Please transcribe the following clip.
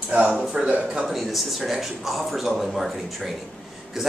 Look for the company that sits there and actually offers online marketing training, because